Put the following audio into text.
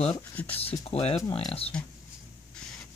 X square minus 1.